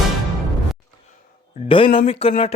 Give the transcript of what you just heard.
Dynamic Karnataka.